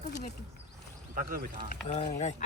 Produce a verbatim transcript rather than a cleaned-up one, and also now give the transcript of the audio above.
పక్కకు పెట్టు.